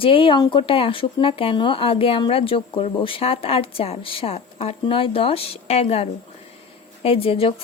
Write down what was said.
যেই অঙ্কটায় আসুক না কেন আগে আমরা যোগ করব। 7 আর 4 7, 8 9 10 11। এই যে যোগ।